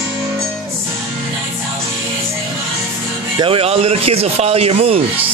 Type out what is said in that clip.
That way all little kids will follow your moves.